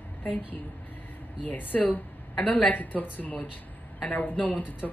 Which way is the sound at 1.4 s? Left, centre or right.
Left.